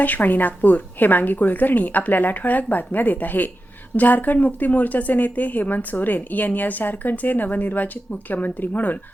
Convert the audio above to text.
आकाशवाणी नागपूर, हेमांगी कुलकर्णी आपल्याला ठळक बातम्या देत आहे. झारखंड मुक्ती मोर्चाचे नेते हेमंत सोरेन यांनी आज झारखंडचे नवनिर्वाचित मुख्यमंत्री म्हणून.